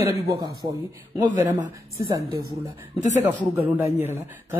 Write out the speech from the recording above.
Yɛrɛ bi bɔ k'a fɔ aw ye n ko vraiment sisan n tɛ furu la, n tɛ se ka furu nkalon da n yɛrɛ la. Ka.